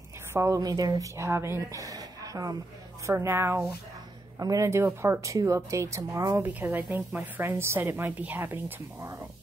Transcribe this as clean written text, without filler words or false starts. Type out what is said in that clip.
Follow me there if you haven't. For now, I'm gonna do a part 2 update tomorrow because I think my friend said it might be happening tomorrow.